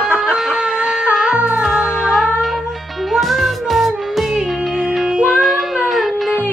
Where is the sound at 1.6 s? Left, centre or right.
Centre.